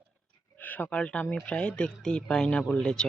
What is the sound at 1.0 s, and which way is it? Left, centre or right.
Speech, left.